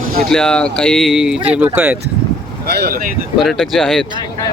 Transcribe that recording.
इथल्या काही जे लोक आहेत, पर्यटक जे आहेत.